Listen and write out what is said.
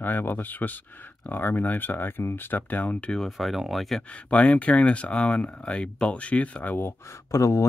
I have other Swiss Army knives that I can step down to if I don't like it. But I am carrying this on a belt sheath. I will put a